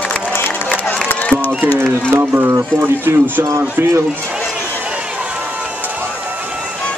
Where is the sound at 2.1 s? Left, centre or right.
Right.